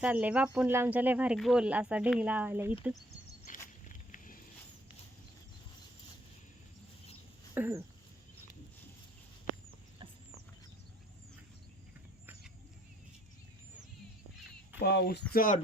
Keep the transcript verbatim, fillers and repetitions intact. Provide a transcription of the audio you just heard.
चाललंय बापूंला आमच्या लय भारी गोल असा ढीग लावायला इथं. पाऊस चालू.